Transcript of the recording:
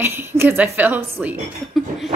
because I fell asleep.